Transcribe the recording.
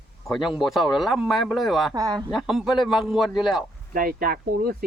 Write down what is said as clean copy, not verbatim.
ข่อยยังบ่เศร้าเลย ลำแม่ไปเลยวะ ค่ะ ยำไปเลย มักม่วนอยู่แล้ว ได้จากปู่ฤาษี